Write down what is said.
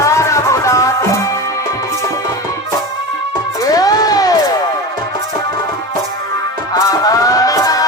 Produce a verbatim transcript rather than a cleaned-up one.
ভুলানি। এ আহা।